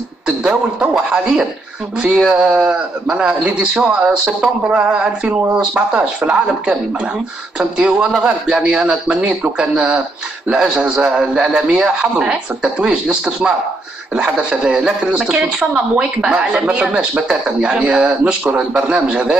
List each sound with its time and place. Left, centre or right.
0.3 s speech: centre
18.4 s a man's voice: right